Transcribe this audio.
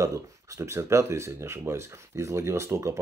155, если я не ошибаюсь, из Владивостока.